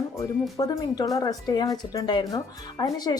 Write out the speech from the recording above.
ഒരു 30 മിനിറ്റോളം റെസ്റ്റ് ചെയ്യാൻ വെച്ചിട്ടുണ്ടായിരുന്നു. അതിനുശേഷം.